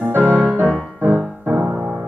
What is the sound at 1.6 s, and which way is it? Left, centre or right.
Music, centre.